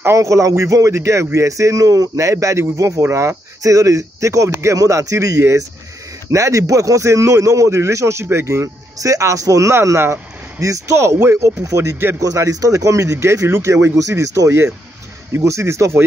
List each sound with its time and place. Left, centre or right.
0.0 s a man's voice: right
9.8 s a man's voice: right
12.2 s a man's voice: right